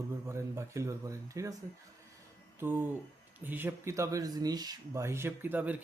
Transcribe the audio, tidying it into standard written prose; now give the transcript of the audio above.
পারেন বা খেলতে পারেন, ঠিক আছে? তো হিসাব কিতাবের জিনিস বা হিসাব কিতাবের।